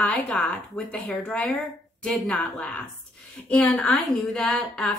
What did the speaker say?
I got with the hairdryer did not last. And I knew that.